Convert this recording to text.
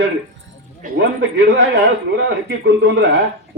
ಹೇಳ್ರಿ. ಒಂದ್ ಗಿಡದಾಗ ನೂರಾರು ಹಕ್ಕಿ ಕುಂತು ಅಂದ್ರ.